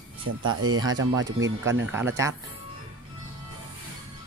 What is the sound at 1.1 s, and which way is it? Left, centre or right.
Speech, centre.